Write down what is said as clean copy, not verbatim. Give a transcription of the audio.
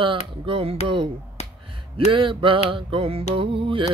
Gumbo, yeah, gumbo, yeah.